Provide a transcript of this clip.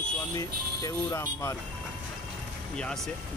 स्वामी टेऊराम मार्ग, यहाँ से।